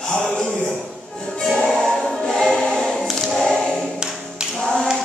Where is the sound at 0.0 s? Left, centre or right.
Centre.